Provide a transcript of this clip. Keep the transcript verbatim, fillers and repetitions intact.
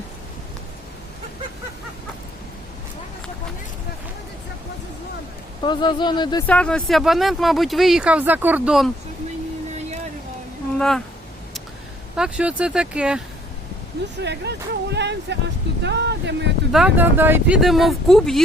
Поза зоною досяжності абонент, мабуть, виїхав за кордон. Щоб мені не наярювали. Да. Так що це таке. Ну що, якраз прогуляємося аж туди, де ми тут. Да, да, да. І підемо в куб.